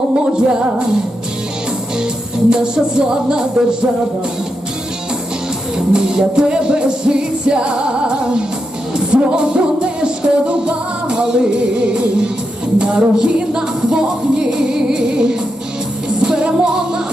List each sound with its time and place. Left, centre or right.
0.3 s music: centre
2.5 s music: centre
5.7 s music: centre